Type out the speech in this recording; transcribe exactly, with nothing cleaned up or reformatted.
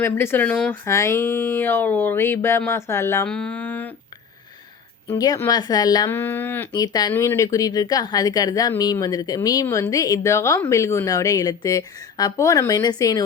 எப்படி சொல்லணும்? ஐ மசலம். இங்கே மசலம் தன்வீனுடைய குறியீடு இருக்கா, அதுக்கு அடுத்து தான் மீம் வந்திருக்கு. மீம் வந்து இதகம் பில்குன்னாவுடைய எழுத்து. அப்போது நம்ம என்ன செய்யணும்?